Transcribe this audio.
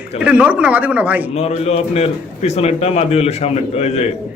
এটা নর কোনা মাদি কোনা ভাই? নর হইলো আপনার পিছনেরটা, মাদি হইলো সামনেরটা, ওই যে।